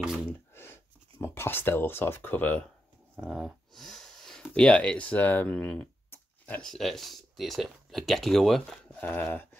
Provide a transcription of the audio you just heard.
More pastel sort of cover. But yeah, it's a Gekiga work.